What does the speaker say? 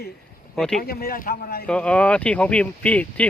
โอ้ที่ เขายังไม่ได้ทำอะไร อ๋อที่ของพี่ที่